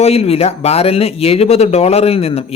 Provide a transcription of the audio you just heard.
oil വില ബാരലിന് $70 നിന്നും